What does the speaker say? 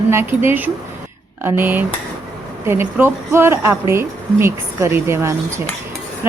નાખી દઈશું અને તેને પ્રોપર આપણે મિક્સ કરી દેવાનું છે.